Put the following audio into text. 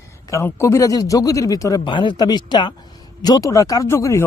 কারণ কবিরাজের জগতের ভিতরে বানের তাবিজটা যতটা কার্যকরী।